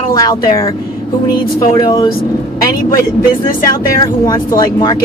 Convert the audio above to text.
Out there who needs photos, any business out there who wants to like market.